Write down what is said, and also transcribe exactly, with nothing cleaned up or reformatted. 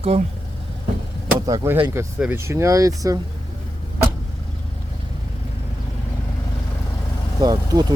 Отак, легенько все відчиняється. Так, тут.